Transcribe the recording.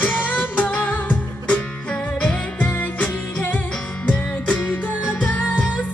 でも晴れた日で泣くこと。